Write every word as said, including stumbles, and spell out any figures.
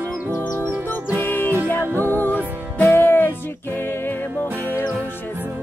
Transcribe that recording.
Mundo brilha a luz desde que morreu Jesus.